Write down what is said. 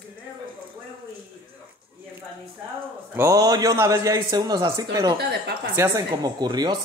Oh, yo una vez ya hice unos así, pero se hacen como curiosos.